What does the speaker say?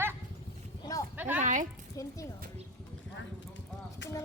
ไปไหน เห็นจริงเหรอ